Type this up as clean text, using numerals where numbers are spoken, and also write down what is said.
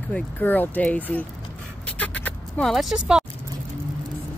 Good girl, Daisy. Come on, let's just follow.